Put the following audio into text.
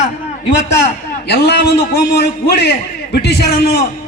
ಇವತ್ತ ಎಲ್ಲ ಒಂದು ಕೋಮು ಕೂಡಿ ಬ್ರಿಟಿಷರನ್ನು.